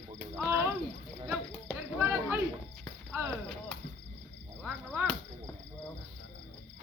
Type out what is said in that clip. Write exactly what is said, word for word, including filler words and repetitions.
เอาเร็วเดินขึ้นมาเลยไป เออ ระวังระวัง.